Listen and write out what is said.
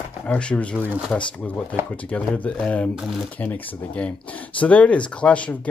I actually was really impressed with what they put together here, and the mechanics of the game. So there it is, Clash of